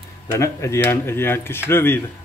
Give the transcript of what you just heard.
De egy ilyen kis rövid.